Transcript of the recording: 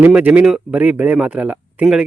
ನಿಮ್ಮ ಜಮೀನು ಬರೀ ಬೆಳೆ ಮಾತ್ರ ಅಲ್ಲ, ತಿಂಗಳಿಗೆ.